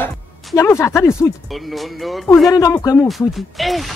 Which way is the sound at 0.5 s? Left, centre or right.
Left.